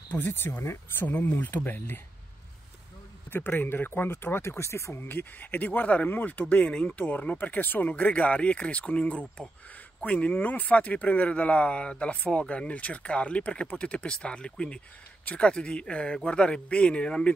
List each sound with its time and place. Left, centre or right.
0.3 s speech: left
1.0 s speech: left
3.3 s speech: left
5.0 s speech: left